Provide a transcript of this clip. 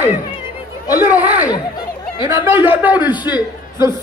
A little higher. And I know y'all know this shit, so.